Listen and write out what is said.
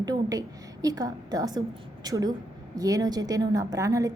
అంటూ ఉంటే ఇక దాసు, చూడు, ఏ రోజైతే నువ్వు నా ప్రాణాలు.